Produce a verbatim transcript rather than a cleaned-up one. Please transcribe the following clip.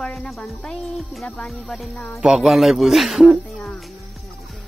परेन भन्दै, किन पानी परेन, भगवानलाई पूजा। भन्दै, अँ, मान्छेहरू।